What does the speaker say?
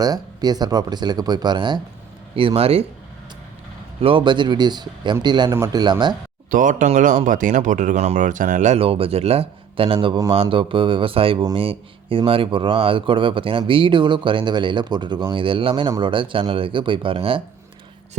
PSR ப்ராப்பர்ட்டிஸுக்கு போய் பாருங்கள். இது மாதிரி low budget videos, empty land மட்டும் இல்லாமல் தோட்டங்களும் பார்த்தீங்கன்னா போட்டுருக்கோம் நம்மளோட சேனலில். லோ பட்ஜெட்டில் தென்னந்தோப்பு, மாந்தோப்பு, விவசாய பூமி இது மாதிரி போடுறோம். அது கூடவே பார்த்திங்கன்னா வீடுகளும் குறைந்த விலையில் போட்டுட்ருக்கோங்க. இது எல்லாமே நம்மளோட சேனலுக்கு போய் பாருங்கள்.